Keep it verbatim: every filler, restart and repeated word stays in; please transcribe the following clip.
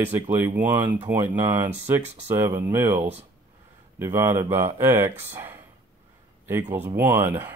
Basically one point nine six seven mils divided by X equals one.